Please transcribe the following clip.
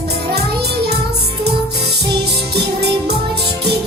Збирає яство, шишки, грибочки.